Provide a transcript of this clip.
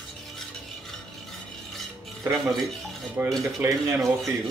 ഇത്രയും മതി. അപ്പോൾ ഇതിന്റെ ഫ്ലെയിം ഞാൻ ഓഫ് ചെയ്തു.